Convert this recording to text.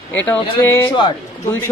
এটা হচ্ছে 208।